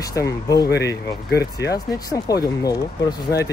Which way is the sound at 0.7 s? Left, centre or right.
Left.